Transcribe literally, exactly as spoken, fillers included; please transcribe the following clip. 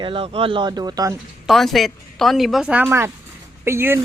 ดี๋ยวเราก็รอดูตอนตอนเสร็จตอนนี้บ่สามารถไปยืน